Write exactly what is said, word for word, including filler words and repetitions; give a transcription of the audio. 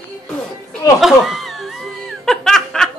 Oh.